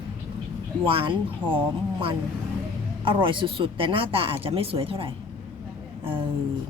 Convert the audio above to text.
หวานหอมมัน อร่อยสุดๆ แต่หน้าตาอาจจะไม่สวยเท่าไหร่ เออ